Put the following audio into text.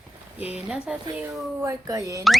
예나 사세요 할까? 예나.